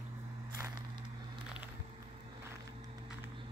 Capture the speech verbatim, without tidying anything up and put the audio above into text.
(no speech)